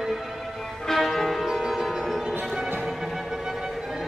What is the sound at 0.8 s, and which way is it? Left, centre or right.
Music, centre.